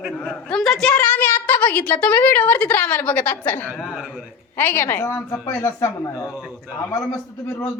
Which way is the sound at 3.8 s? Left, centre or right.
Centre.